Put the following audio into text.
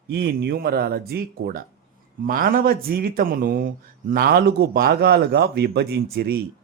ఈ న్యూమరాలజీ కూడా. మానవ జీవితమును 4 భాగాలుగా విభజించిరి.